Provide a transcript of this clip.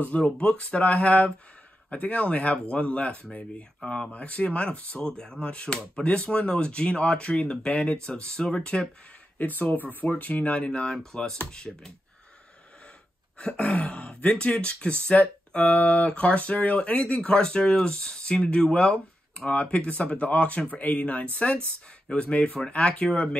Little books that I have. I think I only have one left, maybe. Actually, I might have sold that. I'm not sure. But this one, though, is Gene Autry and the Bandits of Silvertip. It sold for $14.99 plus shipping. Vintage cassette car stereo. Anything car stereos seem to do well. I picked this up at the auction for 89 cents. It was made for an Acura.